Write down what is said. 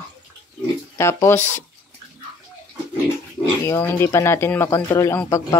Tapos, yung hindi pa natin makontrol ang pagpa.